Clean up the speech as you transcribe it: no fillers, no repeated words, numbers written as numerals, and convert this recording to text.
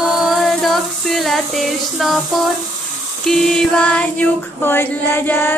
Boldog születésnapot kívánjuk, hogy legyen.